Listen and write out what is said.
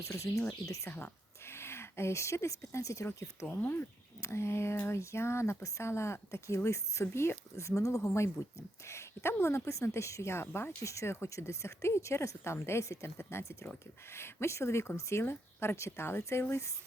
Зрозуміла і досягла. Ще десь 15 років тому я написала такий лист собі з минулого в майбутнє. І там було написано те, що я бачу, що я хочу досягти через там 10, там 15 років. Ми з чоловіком сіли, перечитали цей лист.